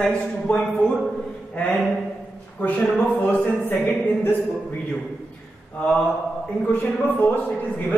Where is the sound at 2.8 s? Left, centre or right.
Centre.